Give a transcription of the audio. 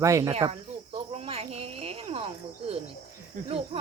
ไว้นะครับ ลูกตกลงมาแห้งห้องเมื่อคืนนี่ลูก